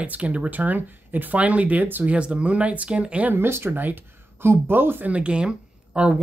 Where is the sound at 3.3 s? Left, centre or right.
Right.